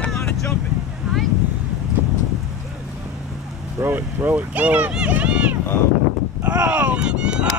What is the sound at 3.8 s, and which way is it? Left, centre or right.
Speech, right.